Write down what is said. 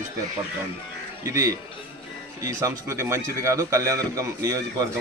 ఏర్పడుతోంది. ఇది ఈ సంస్కృతి మంచిది కాదు. కళ్యాణదుర్గం నియోజకవర్గం.